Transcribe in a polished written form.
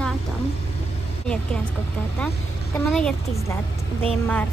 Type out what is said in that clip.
Csináltam. 8:15-kor keltem, de már 9:15 lett, de én már.